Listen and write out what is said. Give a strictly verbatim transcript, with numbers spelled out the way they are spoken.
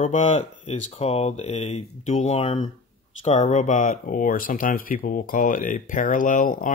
Robot is called a dual arm SCARA robot, or sometimes people will call it a parallel arm.